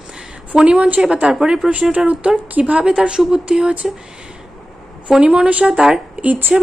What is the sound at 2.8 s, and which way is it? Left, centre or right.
Speech, right.